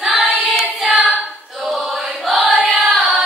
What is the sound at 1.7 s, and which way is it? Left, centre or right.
Choir, centre.